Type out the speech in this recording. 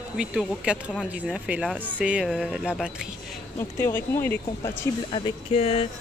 8,99 € et là c'est la batterie. Donc théoriquement il est compatible avec.